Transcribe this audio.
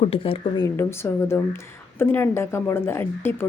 കൂട്ടുകാർക്ക് വീണ്ടും സ്വാഗതം. അപ്പം ഞാൻ ഉണ്ടാക്കാൻ പോണത് അടിപൊളി.